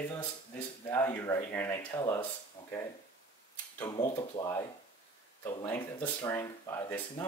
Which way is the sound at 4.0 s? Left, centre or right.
Centre.